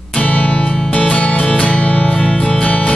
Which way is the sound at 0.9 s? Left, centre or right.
Left.